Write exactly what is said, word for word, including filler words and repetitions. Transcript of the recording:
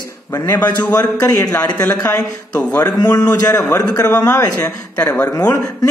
બંને બાજુ વર્ગ કરીએ એટલે આ રીતે લખાય. તો વર્ગમૂળનું જ્યારે વર્ગ કરવામાં આવે છે ત્યારે વર્ગમૂળ.